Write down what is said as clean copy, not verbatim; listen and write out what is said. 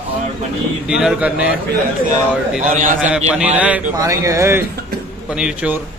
और पनीर डिनर करने, और डिनर में है पनीर है, मारेंगे है पनीर चोर।